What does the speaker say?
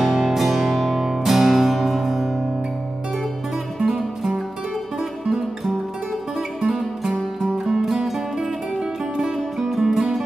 (no speech)